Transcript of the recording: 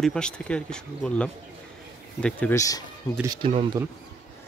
পাশ থেকে আর কি শুরু করলাম, দেখতে বেশ দৃষ্টিনন্দন।